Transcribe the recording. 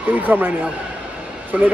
Here we come right now. So they